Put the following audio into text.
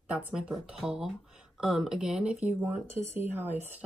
That's my thrift haul. Again, if you want to see how I